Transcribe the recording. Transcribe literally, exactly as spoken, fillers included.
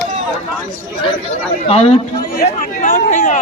Out.